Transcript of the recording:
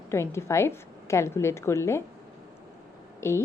25 calculate করলে এই।